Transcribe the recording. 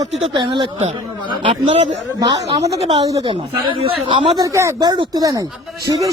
সমর্থিত প্যানেল একটা, আপনারা আমাদেরকে বাধা দিল কেন? আমাদেরকে একবার ঢুকতে দেয় নাই। শিবির।